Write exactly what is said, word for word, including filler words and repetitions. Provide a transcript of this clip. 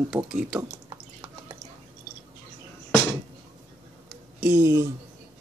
Un poquito. Y